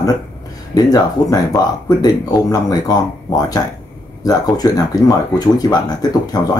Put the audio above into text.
Nứt. Đến giờ phút này vợ quyết định ôm 5 người con bỏ chạy. Dạ, câu chuyện nào kính mời cô chú anh chị bạn là tiếp tục theo dõi.